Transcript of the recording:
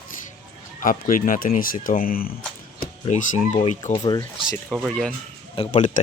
Upgrade natin is itong Racing Boy cover, seat cover yan. Nagpalit tayo.